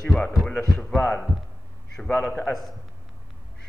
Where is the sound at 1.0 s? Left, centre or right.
Left.